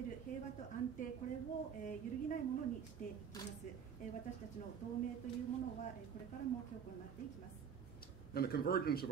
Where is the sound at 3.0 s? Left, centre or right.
Left.